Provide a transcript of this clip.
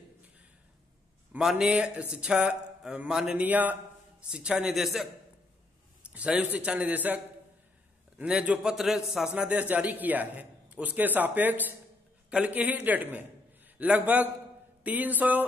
माननीय शिक्षा निदेशक, संयुक्त शिक्षा निदेशक ने जो पत्र शासनादेश जारी किया है उसके सापेक्ष कल की ही डेट में लगभग 300